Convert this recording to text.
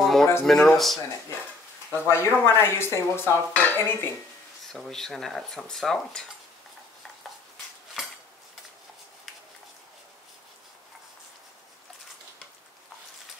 More minerals in it. Yeah. That's why you don't want to use table salt for anything. So we're just going to add some salt.